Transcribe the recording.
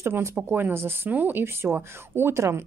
Чтобы он спокойно заснул, и все. Утром.